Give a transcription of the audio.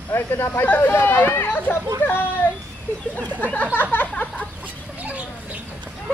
来跟他拍照一下，不要想不开。